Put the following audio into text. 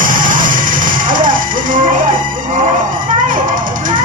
नहीं।